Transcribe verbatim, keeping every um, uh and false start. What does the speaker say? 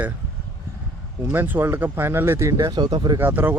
Women's world cup final ಐತಿ, India south Africa. ಅದ್ರಾಗ.